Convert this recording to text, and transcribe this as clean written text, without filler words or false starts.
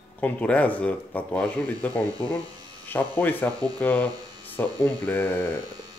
Conturează tatuajul, îi dă conturul și apoi se apucă să umple.